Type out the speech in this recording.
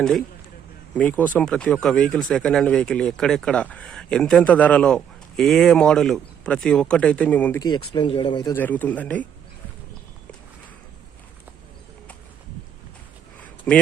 అండి. మీకోసం ప్రతి ఒక్క vehicle, second hand vehicle ఎక్కడెక్కడ ఎంతెంత ధరలో ఏ ఏ మోడల్ ప్రతి ఒక్కటైతే మీ ముందుకి ఎక్స్ప్లెయిన్ చేయడం అయితే జరుగుతుందండి. మీ.